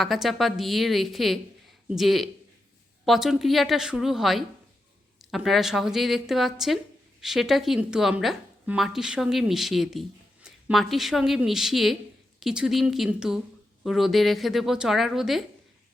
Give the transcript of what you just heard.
ঢাকা চাপা দিয়ে রেখে যে পচনক্রিয়াটা শুরু হয়, আপনারা সহজেই দেখতে পাচ্ছেন, সেটা কিন্তু আমরা মাটির সঙ্গে মিশিয়ে দিই। মাটির সঙ্গে মিশিয়ে কিছুদিন কিন্তু রোদে রেখে দেবো, চড়া রোদে।